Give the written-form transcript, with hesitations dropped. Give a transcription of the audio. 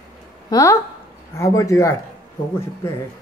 어? 아버지가 보고 싶대.